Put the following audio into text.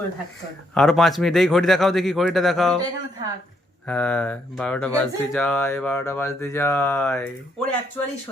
থাকতে হবে। আরো 5 মিনিট। এই ঘড়ি দেখাও দেখি, ঘড়িটা দেখাও। এখানে থাক। হ্যাঁ, 12টা বাজতে যায়, 12টা বাজতে যায়। ওর অ্যাকচুয়ালি।